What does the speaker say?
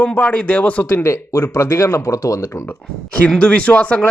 തിരുവമ്പാടി ദേവസ്വത്തിന്റെ ഒരു പ്രതികരണം പുറത്തു വന്നിട്ടുണ്ട്. ഹിന്ദു വിശ്വാസങ്ങളെ